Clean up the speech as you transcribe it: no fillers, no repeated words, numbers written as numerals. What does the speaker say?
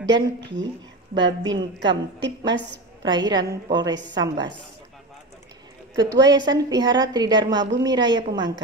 Danki Babin Kamtibmas Perairan Polres Sambas. Ketua Yayasan Vihara Tridharma Bumi Raya Pemangkat.